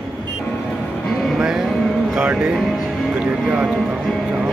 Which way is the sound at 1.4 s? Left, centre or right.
Centre.